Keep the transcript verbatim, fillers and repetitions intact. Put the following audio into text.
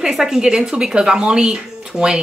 Place I can get into because I'm only twenty.